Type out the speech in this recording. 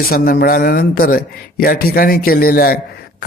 पोलिसांना मिळाल्यानंतर या ठिकाणी केलेल्या.